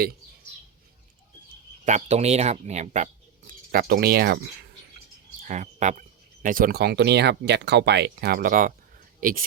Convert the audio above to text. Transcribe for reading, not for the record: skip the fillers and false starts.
ปรับตรงนี้นะครับเนี่ยปรับตรงนี้นะครับ ปรับในส่วนของตัวนี้นะครับ ยัดเข้าไปนะครับ แล้วก็ อีก